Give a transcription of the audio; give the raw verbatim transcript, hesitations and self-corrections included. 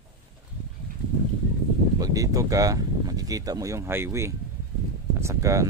Pag dito ka, makikita mo yung highway. At saka